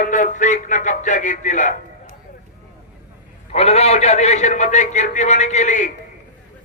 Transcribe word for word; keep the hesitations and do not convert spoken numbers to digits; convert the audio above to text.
शेखनं कब्जा घेतलेला. फुलगावच्या अधिवेशन मध्ये कीर्तिमानी केली.